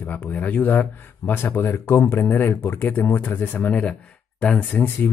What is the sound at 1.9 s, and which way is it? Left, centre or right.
Speech, left.